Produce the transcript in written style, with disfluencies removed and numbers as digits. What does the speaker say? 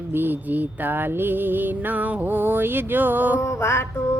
બીજી તાલી ન હોય જો. વાતું.